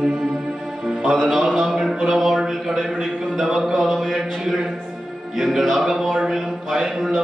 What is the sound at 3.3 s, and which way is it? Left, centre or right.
Speech, centre.